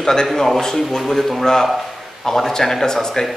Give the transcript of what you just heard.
তাদেরকে আমি অবশ্যই বলবো যে তোমরা আমাদের চ্যানেলটা সাবস্ক্রাইব।